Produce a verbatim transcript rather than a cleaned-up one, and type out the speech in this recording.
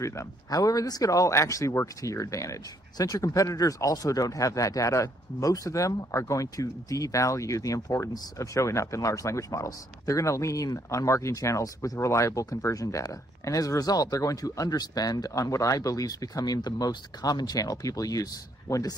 Through them. However, this could all actually work to your advantage. Since your competitors also don't have that data, most of them are going to devalue the importance of showing up in large language models. They're gonna lean on marketing channels with reliable conversion data. And as a result, they're going to underspend on what I believe is becoming the most common channel people use when